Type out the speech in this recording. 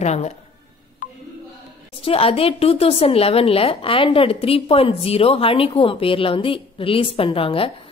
Next அதே 2011 Android 3.0 honeycomb பேர்ல வந்து ரிலீஸ் பண்றாங்க.